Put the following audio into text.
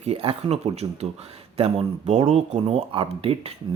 এখনও পর্যন্ত তেমন বড় কোনো আপডেট।